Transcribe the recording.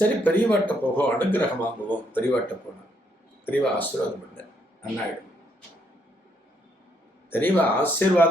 சரி, பெரியவாட்ட போகும், அனுகிரகம் வாங்குவோம். பெரியவாட்ட போனா பெரியவா ஆசீர்வாதம் பண்ண நன்னாயிடும். பெரியவா ஆசீர்வாதம்.